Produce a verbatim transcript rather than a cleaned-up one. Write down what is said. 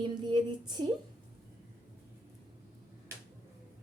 ডিম দিয়ে দিচ্ছি।